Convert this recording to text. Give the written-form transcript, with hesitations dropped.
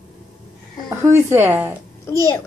Who's that? You.